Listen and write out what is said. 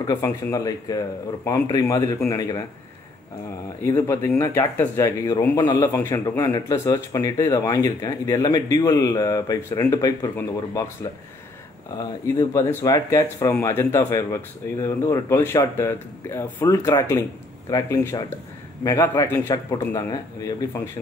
இருக்க ஃபங்க்ஷன் தான், லைக் ஒரு பாம் ட்ரீ மாதிரி இருக்கும்னு நினைக்கிறேன். இது பார்த்தீங்கன்னா கேக்டஸ் ஜாக். இது ரொம்ப நல்ல ஃபங்க்ஷன் இருக்கும். நான் நெட்டில் சர்ச் பண்ணிவிட்டு இதை வாங்கியிருக்கேன். இது எல்லாமே டியூவல் பைப்ஸ், ரெண்டு பைப் இருக்கும் இந்த ஒரு பாக்ஸில். இது பார்த்தீங்கன்னா ஸ்வாட் Gates from Ajanta fire works. இது வந்து ஒரு 12 shot full crackling shot, mega crackling shot போட்டிருந்தாங்க. இது எப்படி ஃபங்க்ஷன்?